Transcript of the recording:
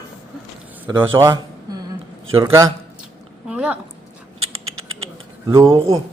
Seryoso ka? Sure ka? Wala. Loko.